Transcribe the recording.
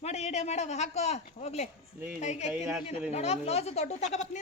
ಮಾಡಿ ಈಡೆ ಮಾಡ ಹಾಕೋ ಹೋಗ್ಲಿ. ಕೈಗೆ ಹಾಕ್ತಿಲ್ಲ. ಬ್ಲೌಸ್ ದೊಡ್ಡ ತಗೋಬೇಕು.